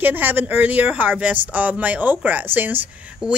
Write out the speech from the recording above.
Can have an earlier harvest of my okra since we